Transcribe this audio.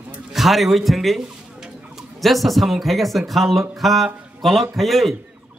Khariwi thwngdi. Jesa samung khaikhe chwng kha kolok khaiwi.